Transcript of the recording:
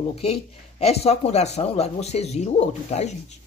Coloquei, é só quando assar um lado, vocês viram o outro, tá, gente?